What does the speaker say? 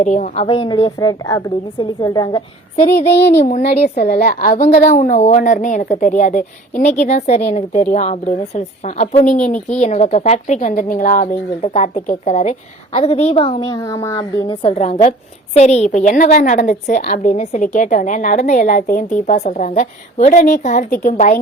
தெரியும், அவ என்னுடைய ஃப்ரெண்ட் அப்படின்னு சொல்லி சொல்கிறாங்க. சரி, இதையே நீ முன்னாடியே சொல்லலை, அவங்க தான் உன்னை ஓனர்னு எனக்கு தெரியாது, இன்னைக்கு தான் சார் எனக்கு தெரியும் அப்படின்னு சொல்லி சொல்கிறாங்க. அப்போ நீங்கள் இன்னைக்கு என்னோட ஃபேக்ட்ரிக்கு வந்திருந்தீங்களா அப்படின்னு சொல்லிட்டு கார்த்திக் கேட்குறாரு. அதுக்கு தீபாவுமே ஆமாம் அப்படின்னு சொல்கிறாங்க. சரி, இப்போ என்னதான் நடந்துச்சு அப்படின்னு சொல்லி கேட்டோடனே நடந்த எல்லாத்தையும் தீபா சொல்கிறாங்க. உடனே கார்த்திக்கும் பயங்கர